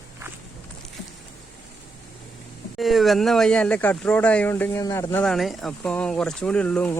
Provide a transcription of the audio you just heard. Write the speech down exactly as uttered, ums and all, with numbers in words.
വന്ന വഴി നല്ല കട്ട് റോഡായതുകൊണ്ട് ഇങ്ങനെ നടന്നതാണ്. അപ്പോൾ കുറച്ചും കൂടി ഉള്ളൂ.